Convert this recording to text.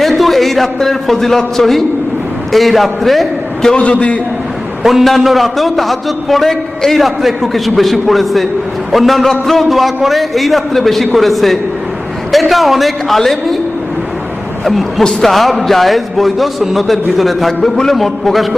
যেহেতু এই রাত্রের ফজিলত সহি, এই রাত্রে কেউ যদি অন্যান্য রাতেও তাহাজ্জুদ পড়ে, এই রাত্রে একটু কিছু বেশি পড়েছে, অন্যান্য রাত্রেও দোয়া করে, এই রাত্রে বেশি করেছে, এটা অনেক আলেমই মুস্তাহাব, জায়েজ, বৈধ, সুন্নতের ভিতরে থাকবে বলে মত প্রকাশ।